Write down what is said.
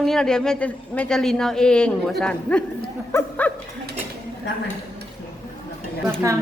นี้เราเดี๋ยวแม่จะลินเอาเองว่าซั่น รับไหม บางครั้ง